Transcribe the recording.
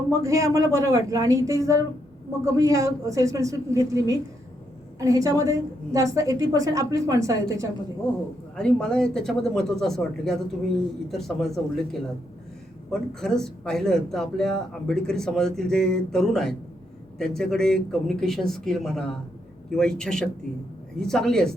मग हे आम्हाला बरं वाटलं. आणि इथे जर मग मी ह्या सेल्समॅनशिप घेतली मी आणि ह्याच्यामध्ये जास्त 80% आपलीच माणसं आहेत त्याच्यामध्ये. हो, आणि मला त्याच्यामध्ये महत्त्वाचं असं वाटलं की आता तुम्ही इतर समाजाचा उल्लेख केला, पण खरंच पाहिलं तर आपल्या आंबेडकरी समाजातील जे तरुण आहेत त्यांच्याकडे कम्युनिकेशन स्किल म्हणा किंवा इच्छाशक्ती ही चांगली असते.